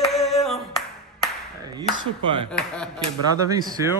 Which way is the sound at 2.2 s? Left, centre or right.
Centre.